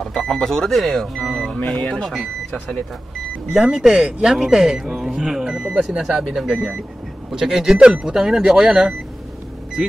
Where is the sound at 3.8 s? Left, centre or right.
Centre.